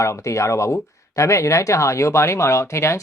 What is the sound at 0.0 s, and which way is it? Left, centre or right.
Speech, left.